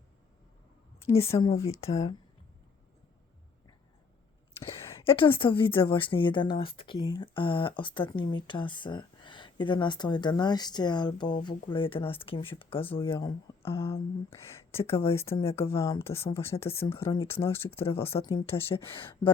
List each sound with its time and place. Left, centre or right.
1.1 s a woman's voice: left
4.6 s a woman's voice: left
15.2 s a woman's voice: left
15.7 s speech: centre
16.6 s a woman's voice: left